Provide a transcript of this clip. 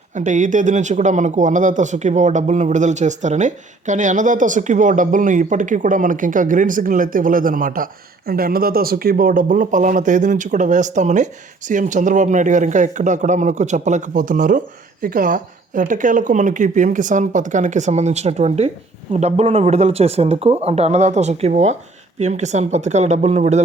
అంటే ఈ తేదీ నుంచి కూడా మనకు అన్నదాత సుఖీభవ డబ్బులను విడుదల చేస్తారని. కానీ అన్నదాత సుఖీభవ డబ్బులను ఇప్పటికీ కూడా మనకి ఇంకా గ్రీన్ సిగ్నల్ అయితే ఇవ్వలేదన్నమాట. అంటే అన్నదాత సుఖీభవ డబ్బులను పలానా తేదీ నుంచి కూడా వేస్తామని సీఎం చంద్రబాబు నాయుడు గారు ఇంకా ఎక్కడా కూడా మనకు చెప్పలేకపోతున్నారు. ఇక ఎట్టకేలకు మనకి పిఎం కిసాన్ పథకానికి సంబంధించినటువంటి డబ్బులను విడుదల చేసేందుకు, అంటే అన్నదాత సుఖీభవ, పిఎం కిసాన్ పథకాల డబ్బులను విడుదల.